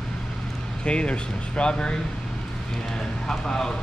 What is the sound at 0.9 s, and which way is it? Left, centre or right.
Speech, left.